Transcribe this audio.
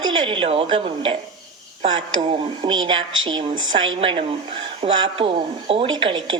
അതിലൊരു ലോകമുണ്ട്. പാത്തുവും മീനാക്ഷിയും സൈമണും വാപ്പുവും ഓടിക്കളിക്കുന്ന.